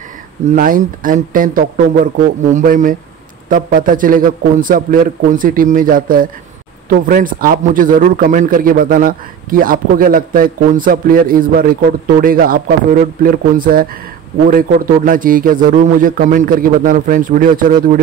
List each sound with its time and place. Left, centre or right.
0.5 s a man's voice: right